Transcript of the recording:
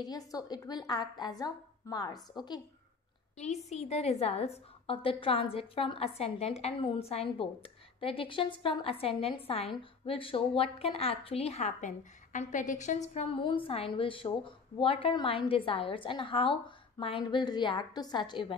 So it will act as a Mars. Okay. Please see the results of the transit from ascendant and moon sign both. Predictions from ascendant sign will show what can actually happen, and predictions from moon sign will show what our mind desires and how mind will react to such events.